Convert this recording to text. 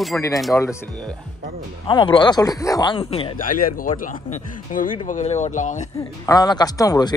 $229 இது. ஆமாம் ப்ரோ, அதான் சொல்கிறேன், வாங்குங்க, ஜாலியாக இருக்கும், ஓட்டலாம். உங்கள் வீட்டு பக்கத்துலேயே ஓட்டலாம் வாங்க. ஆனால் அதெல்லாம் கஷ்டம் ப்ரோ.